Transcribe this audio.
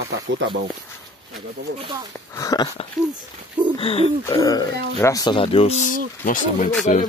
Atacou, tá bom. Agora pra voltar. Graças a Deus. Nossa, mãe do céu.